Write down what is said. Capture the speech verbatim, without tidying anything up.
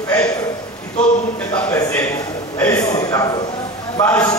Festa e todo mundo quer estar presente. É isso, Ricardo? Mas